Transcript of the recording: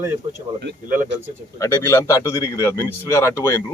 చెప్పొచ్చు వాళ్ళకి, పిల్లలకు కలిసి చెప్పొచ్చు. అంటే వీళ్ళంతా అటు తిరిగింది కదా, మినిస్టర్ గారు అటు పోయినరు.